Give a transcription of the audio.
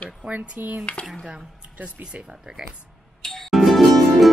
Who are quarantined, and just be safe out there, guys.